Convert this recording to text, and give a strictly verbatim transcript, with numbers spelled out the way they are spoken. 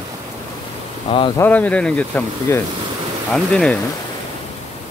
아, 사람이라는 게 참 그게 안 되네.